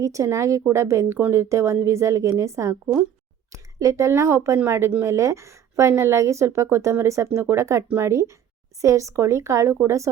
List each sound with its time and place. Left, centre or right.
0.0 s speech: right